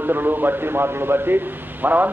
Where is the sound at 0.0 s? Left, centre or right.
Right.